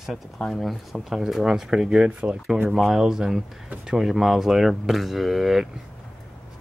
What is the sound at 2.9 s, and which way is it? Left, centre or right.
Speech, centre.